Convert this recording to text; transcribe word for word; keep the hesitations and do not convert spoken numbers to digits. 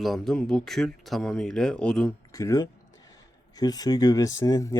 Kullandım. Bu kül tamamıyla odun külü. Kül suyu gübresinin.